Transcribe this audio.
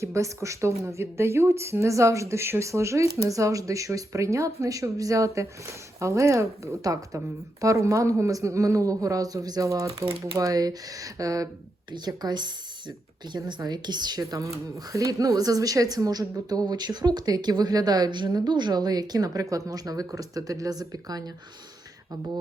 Безкоштовно віддають. Не завжди щось лежить, не завжди щось прийнятне, щоб взяти. Але так, там пару манго минулого разу взяла, то буває якась, я не знаю, якийсь ще там хліб. Ну, зазвичай це можуть бути овочі, фрукти, які виглядають вже не дуже, але які, наприклад, можна використати для запікання або.